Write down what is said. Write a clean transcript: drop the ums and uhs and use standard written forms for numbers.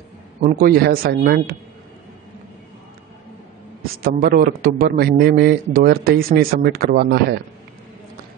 उनको यह असाइनमेंट सितंबर और अक्टूबर महीने में 2023 में सबमिट करवाना है।